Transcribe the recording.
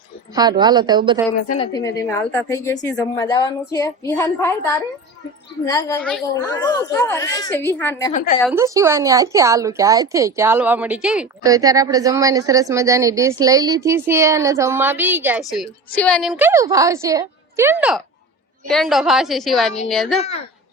સારું હાલો, તો બધા એમાં છે ને ધીમે ધીમે હાલતા થઈ ગયા છે, જમવા જવાનું છે. વિહાન ભાઈ, તારે છે વિહાન ને હંધાય આમ તો શિવાની આંખે હાલું કે હાથે કે હાલવા મળી કેવી. તો અત્યારે આપણે જમવાની સરસ મજાની ડીશ લઈ લીધી છે અને જમવા બી ગયા છે. શિવાની કયું ભાવ છે? પેંડો, પેંડો ભાવ છે શિવાની ને.